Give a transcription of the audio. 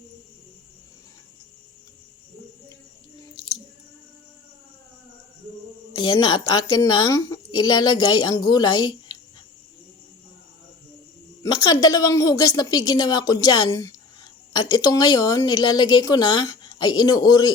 Ayan na, at akin nang ilalagay ang gulay. Makadalawang hugas na po ginawa ko dyan. At ito ngayon, ilalagay ko na, ay inuuri.